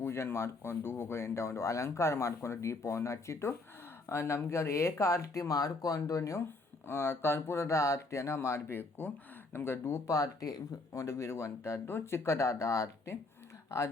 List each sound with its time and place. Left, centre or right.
0.0 s speech: left
6.4 s speech: left